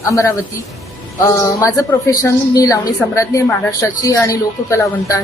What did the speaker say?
अमरावती. माझं प्रोफेशन, मी लावणी सम्राज्ञी आहे महाराष्ट्राची आणि लोककलावंत आहे.